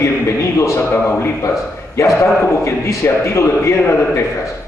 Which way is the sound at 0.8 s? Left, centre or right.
Left.